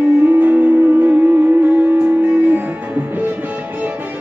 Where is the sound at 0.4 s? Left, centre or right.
Right.